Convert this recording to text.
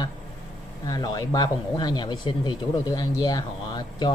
Loại 3 phòng ngủ 2 nhà vệ sinh thì chủ đầu tư An Gia họ cho.